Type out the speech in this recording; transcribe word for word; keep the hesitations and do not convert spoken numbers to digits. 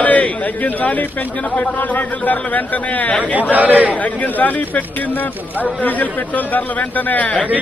తగ్గించాలి పెంచిన petrol diesel ధరలు వెంటనే తగ్గించాలి. పెట్టిన డీజిల్ పెట్రోల్ ధరలు వెంటనే.